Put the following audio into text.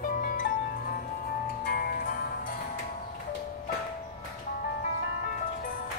(no speech)